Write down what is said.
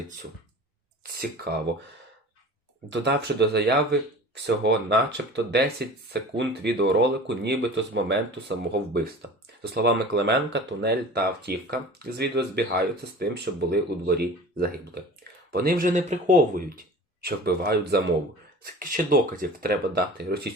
Цікаво. Додавши до заяви всього начебто 10 секунд відеоролику, нібито з моменту самого вбивства. За словами Клименка, тунель та автівка з відео збігаються з тим, що були у дворі загиблої. Вони вже не приховують, що вбивають за мову. Скільки ще доказів треба дати?